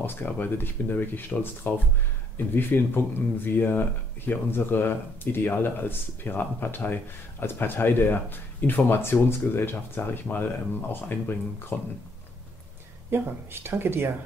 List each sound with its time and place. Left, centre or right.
0.0 s speech: left
13.1 s speech: right